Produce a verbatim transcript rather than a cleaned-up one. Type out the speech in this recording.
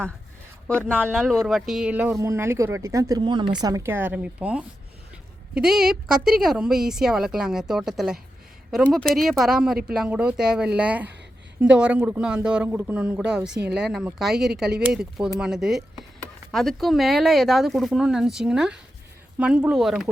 ஒரு நாலு நாள் ஒரு வாட்டி இல்லை ஒரு மூணு நாளைக்கு ஒரு வாட்டி தான் திரும்பவும் நம்ம சமைக்க ஆரம்பிப்போம். இதே கத்திரிக்காய் ரொம்ப ஈஸியாக வளர்க்கலாங்க தோட்டத்தில். ரொம்ப பெரிய பராமரிப்புலாம் கூட தேவையில்லை. இந்த உரம் கொடுக்கணும் அந்த உரம் கொடுக்கணுன்னு கூட அவசியம் இல்லை. நம்ம காய்கறி கழிவே இதுக்கு போதுமானது. அதுக்கும் மேலே ஏதாவது கொடுக்கணும்னு நினச்சிங்கன்னா மண்புழு உரம்.